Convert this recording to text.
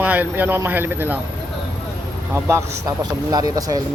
Yan ang mga helmet nila. Mga box, tapos nila rito sa helmet.